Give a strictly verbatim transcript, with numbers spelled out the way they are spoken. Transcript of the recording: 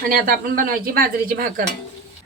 आणि आता आपण बनवायची बाजरीची भाकर.